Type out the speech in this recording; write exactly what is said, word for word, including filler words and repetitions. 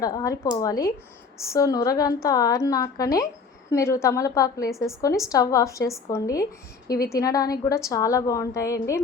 ఆరిపోవాలి. So నురగంతా ఆరినాకనే మీరు తమలపాకులు వేసేసుకొని స్టవ్ ఆఫ్ చేసుకోండి. ఇవి తినడానికి కూడా చాలా బాగుంటాయండి.